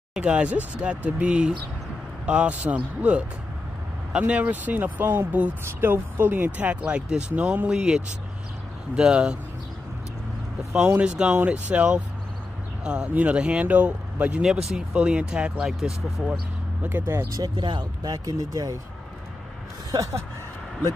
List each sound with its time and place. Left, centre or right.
0.1 s speech: centre
4.3 s speech: centre
10.9 s speech: centre
14.4 s speech: centre
17.0 s speech: right
17.3 s speech: right